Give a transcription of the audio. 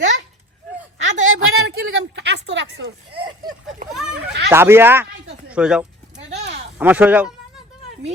আদা এই বেড়ার কি লিগাম আস্ত রাখছো? তাবিয়া, সরে যাও, আমার সরে যাও।